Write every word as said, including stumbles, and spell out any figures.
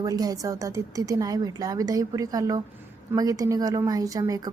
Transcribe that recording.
घ्यायचा होता, ति तिथे नाही भेटला. आम्ही दहीपुरी खाल्लो. मग इथे निघालो माहीच्या मेकअप.